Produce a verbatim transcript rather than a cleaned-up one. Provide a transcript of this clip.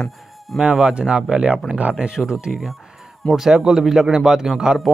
मैं वह जनाब पहले अपने घर ने शुरू थी गया। मोटरसाइकिल भी लगने बाद मैं घर।